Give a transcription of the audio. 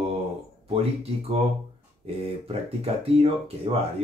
Político practica tiro, que hay varios.